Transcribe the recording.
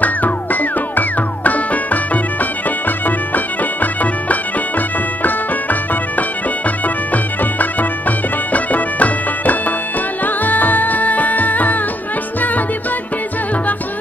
(no speech)